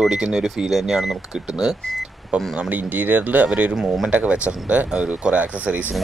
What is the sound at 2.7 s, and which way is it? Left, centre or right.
Speech, right.